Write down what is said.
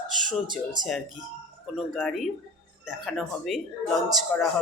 Show চলছে আর কি, কোনো গাড়ি দেখানো হবে, লঞ্চ করা হবে।